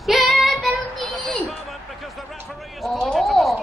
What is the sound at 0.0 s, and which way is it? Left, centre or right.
Child singing, centre.